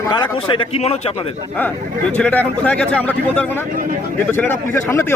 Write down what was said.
কারা করছে এটা কি মনে হচ্ছে আপনাদের? হ্যাঁ, ছেলেটা এখন কোথায় গেছে আমরা ঠিক বলতে পারবো না, কিন্তু ছেলেটা পুলিশের সামনে।